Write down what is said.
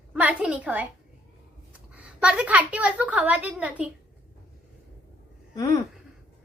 મારથી નહીં ખવાય, મારથી ખાટી વસ્તુ ખવાતી જ નથી.